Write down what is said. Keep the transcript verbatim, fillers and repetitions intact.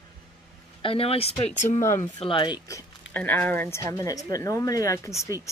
I know I spoke to Mum for like an hour and ten minutes, but normally I can speak